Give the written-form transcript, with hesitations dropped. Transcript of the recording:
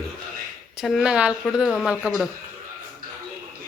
ಚೆನ್ನಾಗಿ ಹಾಲು ಕುಡಿದು ಮಲ್ಕೊಬಿಡು.